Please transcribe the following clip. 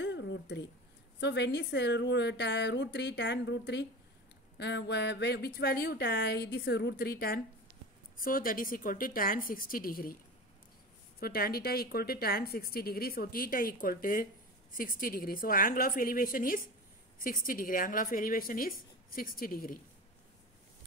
Root 3. So when is root 3 tan root 3? Which value it is root 3 tan? So that is equal to tan 60 degree. So tan theta equal to tan 60 degree. So theta equal to 60 degree. So angle of elevation is 60 degree. Angle of elevation is 60 degree.